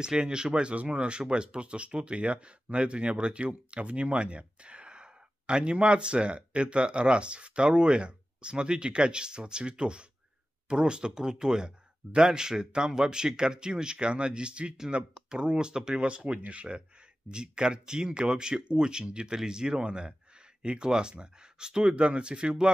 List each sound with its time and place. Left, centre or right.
0.0 s speech: right